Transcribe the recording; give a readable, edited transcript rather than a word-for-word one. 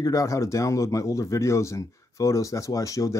Figured out how to download my older videos and photos. That's why I showed that.